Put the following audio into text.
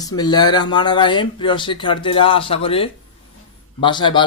বিসমিল্লাহির রহমানির রহিম। প্রিয় শিক্ষার্থীরা, আশা করি বাসায় ভালো।